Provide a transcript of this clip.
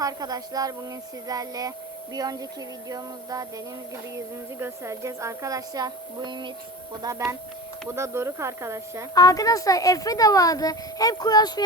Arkadaşlar, bugün sizlerle bir önceki videomuzda dediğimiz gibi yüzümüzü göstereceğiz. Arkadaşlar, bu Ümit, bu da ben, bu da Doruk arkadaşlar. Arkadaşlar, Efe de vardı. Hep kuyaş.